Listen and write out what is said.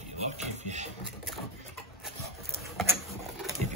Look, if you